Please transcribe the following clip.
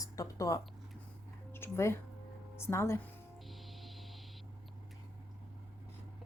Тобто, щоб ви знали.